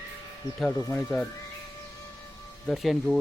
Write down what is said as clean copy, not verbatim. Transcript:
विठ्ठल रुक्मिणीचं दर्शन घेऊ.